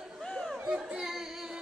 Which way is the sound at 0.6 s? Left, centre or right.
Centre.